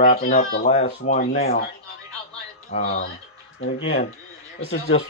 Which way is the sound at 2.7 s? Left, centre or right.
Left.